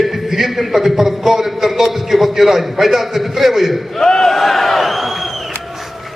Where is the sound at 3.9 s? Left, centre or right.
Centre.